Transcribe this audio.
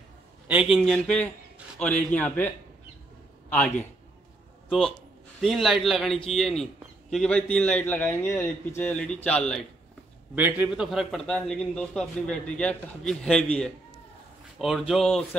एक इंजन पे और एक यहाँ पे आगे। तो 3 लाइट लगानी चाहिए नहीं, क्योंकि भाई 3 लाइट लगाएंगे और एक पीछे LED, 4 light. Battery पे तो फ़र्क पड़ता है, लेकिन दोस्तों अपनी बैटरी क्या है, काफ़ी हैवी है। और जो